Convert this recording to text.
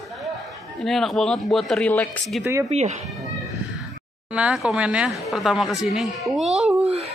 Ini enak banget buat relax gitu ya, Pi ya. Nah, komennya pertama ke sini. Wow.